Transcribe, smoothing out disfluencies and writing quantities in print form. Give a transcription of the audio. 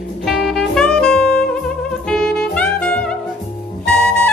(no speech)